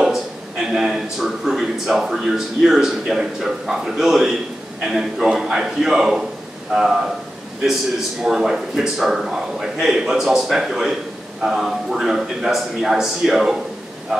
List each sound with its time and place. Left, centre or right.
0.7 s a man's voice: centre
8.2 s a man's voice: centre